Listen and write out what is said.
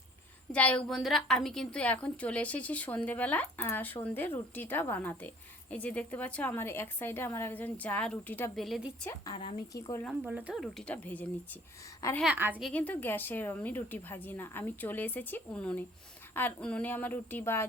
যাই হোক বন্ধুরা, আমি কিন্তু এখন চলে এসেছি সন্ধেবেলা, সন্ধে রুটিটা বানাতে। এই যে দেখতে পাচ্ছ আমার এক সাইডে আমার একজন যা রুটিটা বেলে দিচ্ছে, আর আমি কি করলাম বলো তো, রুটিটা ভেজে নিচ্ছি। আর হ্যাঁ, আজকে কিন্তু গ্যাসে আমি রুটি ভাজি না, আমি চলে এসেছি উনুনে। আর উনুনে আমার রুটি বা